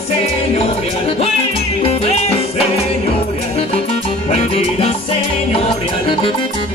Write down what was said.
Señorial, señorial, cualquiera señorial.